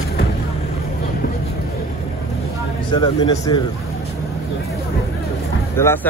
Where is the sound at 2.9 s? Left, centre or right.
Centre.